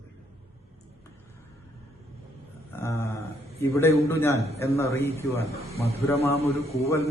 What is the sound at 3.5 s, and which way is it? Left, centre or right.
Mantra, centre.